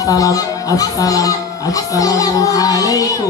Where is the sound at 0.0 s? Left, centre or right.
Left.